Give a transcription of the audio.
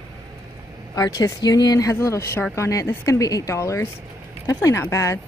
Artist Union has a little shark on it. This is going to be $8. Definitely not bad.